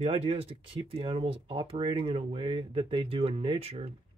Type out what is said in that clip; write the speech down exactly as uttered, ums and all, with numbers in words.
The idea is to keep the animals operating in a way that they do in nature.